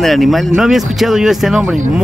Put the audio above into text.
El animal, no había escuchado yo este nombre.